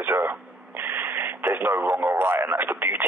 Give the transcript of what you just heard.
There's no wrong or right, and that's the beauty.